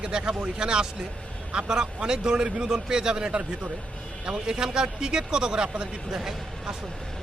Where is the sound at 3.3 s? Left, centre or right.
Right; by 6.3 s centre.